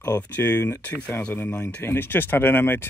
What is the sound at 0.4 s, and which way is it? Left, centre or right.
Speech, left.